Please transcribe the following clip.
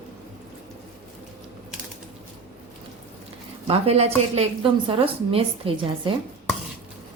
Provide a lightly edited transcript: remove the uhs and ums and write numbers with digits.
બાફેલા છે એટલે એકદમ સરસ મેશ થઈ જશે.